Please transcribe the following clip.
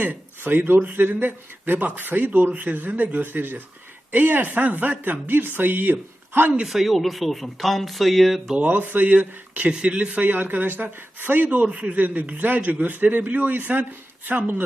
Sayı doğrusu üzerinde ve bak sayı doğrusu üzerinde göstereceğiz. Eğer sen zaten bir sayıyı, hangi sayı olursa olsun, tam sayı, doğal sayı, kesirli sayı arkadaşlar, sayı doğrusu üzerinde güzelce gösterebiliyor isen sen bunları